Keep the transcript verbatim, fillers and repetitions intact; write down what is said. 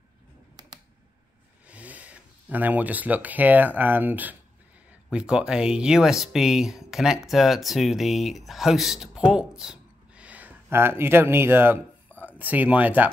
And then we'll just look here, and we've got a U S B connector to the host port. Uh, you don't need a, see my adapter.